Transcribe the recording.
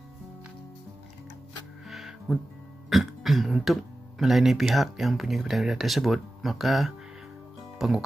Untuk melayani pihak yang punya kepentingan tersebut, maka.